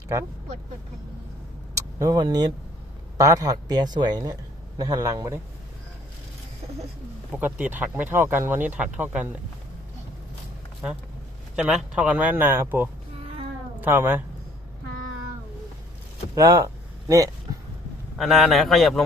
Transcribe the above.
กัด ปวดปวดพอดี แล้ววันนี้ป้าถักเปียสวยเนี่ยนะหันหลังมาดิ ปกติถักไม่เท่ากันวันนี้ถักเท่ากันเนี่ยฮะใช่ไหมเท่ากันไหมนาโป เท่าไหม เท่า แล้วนี่อานาไหนขยับลง